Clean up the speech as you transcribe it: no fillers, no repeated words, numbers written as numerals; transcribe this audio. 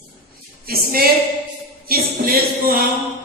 इसमें इस प्लेस को हम।